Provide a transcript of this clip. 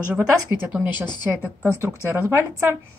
Уже вытаскивать, а то у меня сейчас вся эта конструкция развалится.